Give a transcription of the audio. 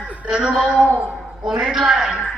धनुभाऊ उमेदवार आहे.